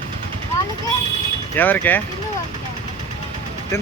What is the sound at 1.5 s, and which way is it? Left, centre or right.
Speech, centre.